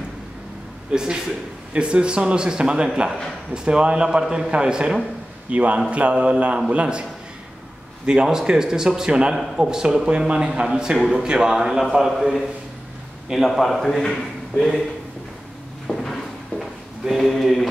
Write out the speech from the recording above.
Estos son los sistemas de anclaje. Este va en la parte del cabecero y va anclado a la ambulancia. Digamos que este es opcional o solo pueden manejar el seguro que va en la parte de